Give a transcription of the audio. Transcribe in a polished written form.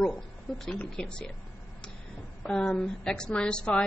Rule. Oopsie, you can't see it. X minus 5.